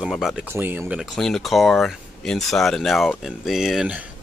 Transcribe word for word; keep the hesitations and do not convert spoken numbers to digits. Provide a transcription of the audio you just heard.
I'm about to clean. I'm gonna clean the car inside and out, and then